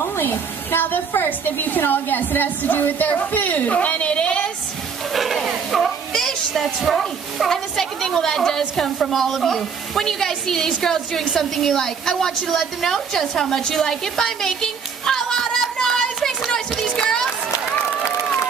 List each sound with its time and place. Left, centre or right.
0.0 s a woman's voice: left
5.1 s speech: centre
5.7 s music: centre
6.9 s a woman's voice: centre
16.4 s a sound: centre